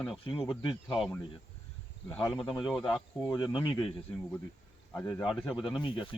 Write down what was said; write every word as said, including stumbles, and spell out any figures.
અને શીંગો બધી જ થવા માંડી છે. એટલે હાલમાં તમે જુઓ તો આખું જે નમી ગઈ છે શીંગો બધી. આ જે ઝાડ છે બધા નમી ગયા.